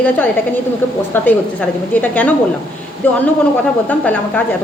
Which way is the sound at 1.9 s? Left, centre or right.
Centre.